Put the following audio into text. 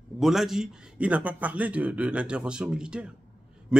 Boladji, il n'a pas parlé de l'intervention militaire. Mais